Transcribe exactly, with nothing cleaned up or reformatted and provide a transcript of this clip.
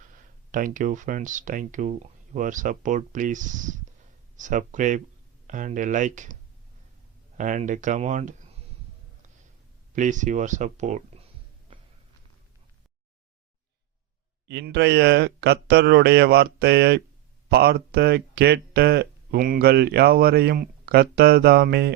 Thank you friends, thank you your support. Please subscribe and like and comment. Please your support. இன்றைய கர்த்தருடைய வார்த்தையை பார்த்த கேட்ட உங்கள் யாவரையும் கர்த்தர்தாமே.